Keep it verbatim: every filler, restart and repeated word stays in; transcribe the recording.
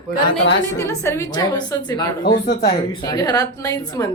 करण्याची नाही, तिला सर्व्हिसची हौसच आहे पुढं. हौसच आहे. ती घरात नाहीच म्हणते.